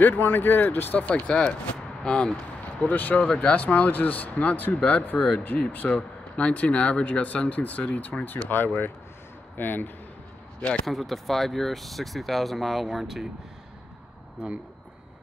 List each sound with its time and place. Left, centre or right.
0.0 s speech: left
1.0 s speech: left
2.9 s speech: left
8.5 s speech: left
10.9 s speech: centre